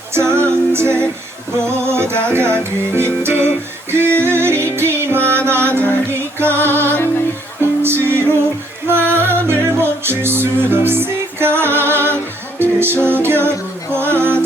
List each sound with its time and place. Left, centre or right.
0.1 s music: right